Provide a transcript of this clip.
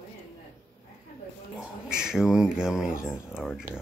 Chewing gummies and sour gel.